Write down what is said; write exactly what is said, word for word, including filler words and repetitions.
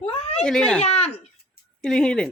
อีหลีน่ะ ไม่ย่าน อีหลีอีหลี